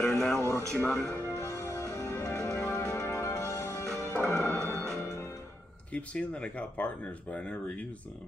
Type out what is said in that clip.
Now, Orochimaru. Keep seeing that I got partners, but I never use them.